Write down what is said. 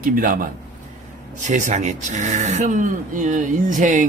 느낍니다만 세상에 참 인생.